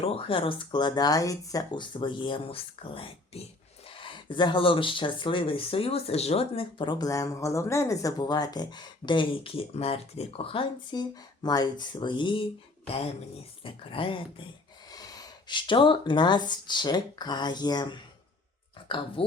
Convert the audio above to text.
Трохи розкладається у своєму склепі. Загалом щасливий союз, жодних проблем. Головне не забувати, деякі мертві коханці мають свої темні секрети. Що нас чекає? Кавун.